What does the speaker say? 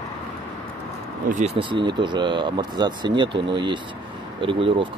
Ну, здесь на сиденье тоже амортизации нету, но есть регулировка.